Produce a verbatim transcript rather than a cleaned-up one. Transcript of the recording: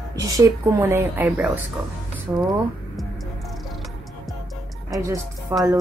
I-shape ko muna yung eyebrows ko. So, I just follow.